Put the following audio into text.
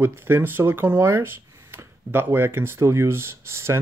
With thin silicone wires. That way I can still use